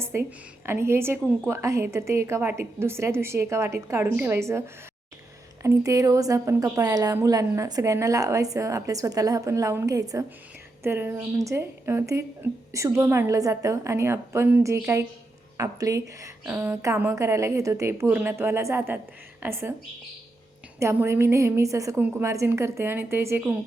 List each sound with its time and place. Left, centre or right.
0.0 s a sound: right
0.6 s a woman's voice: right
5.6 s a woman's voice: right
7.8 s a woman's voice: right
10.8 s a woman's voice: right
11.3 s a woman's voice: right
15.5 s a woman's voice: right
16.5 s a woman's voice: right
17.2 s a woman's voice: right
20.7 s a woman's voice: right
21.9 s a woman's voice: right